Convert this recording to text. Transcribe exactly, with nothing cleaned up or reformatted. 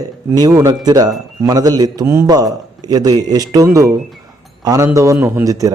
ನೀವು ನಗ್ತೀರಾ, ಮನದಲ್ಲಿ ತುಂಬ ಇದು ಎಷ್ಟೊಂದು ಆನಂದವನ್ನು ಹೊಂದುತ್ತೀರ.